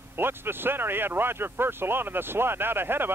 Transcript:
Looks to center. He had Roger First alone in the slot. Now ahead of